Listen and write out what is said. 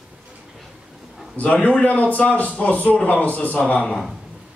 Zaljuljano carstvo survalo se sa vama.